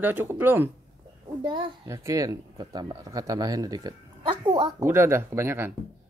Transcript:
Udah cukup belum? Udah. Yakin? Aku tambahin sedikit. Aku. Udah, kebanyakan.